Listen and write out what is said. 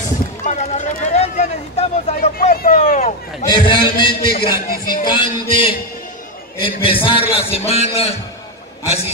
Para la referencia necesitamos aeropuerto. Es realmente gratificante empezar la semana.